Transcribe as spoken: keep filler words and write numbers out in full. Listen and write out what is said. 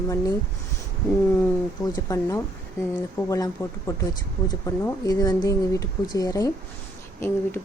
பண்ணி பூஜை பண்ணோம். பூவெல்லாம் போட்டு போட்டு வச்சு பூஜை பண்ணோம். இது வந்து எங்கள் வீட்டு பூஜை அறை. எங்கள் வீட்டு.